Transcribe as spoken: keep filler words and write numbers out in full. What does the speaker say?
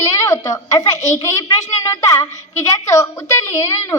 लिहिलेलं होतं. असा एकही प्रश्न नव्हता की ज्याचं उत्तर लिहिलेलं नव्हतं.